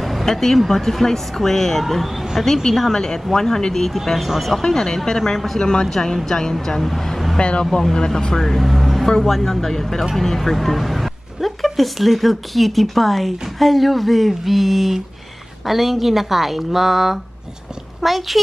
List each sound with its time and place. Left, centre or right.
0.0 s a sound: centre
0.3 s speech: centre
3.9 s a woman's voice: centre
4.6 s speech: left
5.6 s speech: left
5.9 s speech: centre
7.3 s speech: left
7.9 s speech: left
8.4 s speech: centre
8.6 s a woman's voice: centre